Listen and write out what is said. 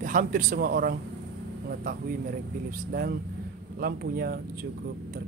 Hampir semua orang mengetahui merek Philips dan lampunya cukup.